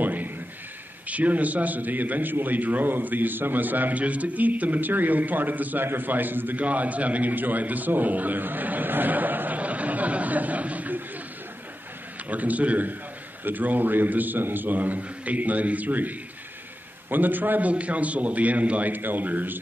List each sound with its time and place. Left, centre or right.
0.0 s a sound: right
1.0 s a man's voice: right
12.3 s a man's voice: right